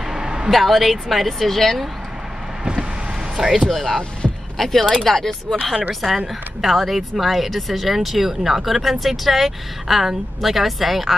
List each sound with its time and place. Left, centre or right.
0.1 s a sound: right
0.5 s speech: centre
1.6 s speech: centre
3.3 s speech: centre
3.6 s speech: centre
5.9 s speech: centre